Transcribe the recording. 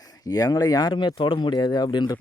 எங்களை யாருமே தொட முடியாது அப்படின்ற.